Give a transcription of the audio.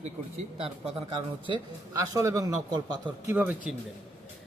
করছি তার প্রধান কারণ হচ্ছে আসল এবং নকল পাথর কিভাবে চিনবেন।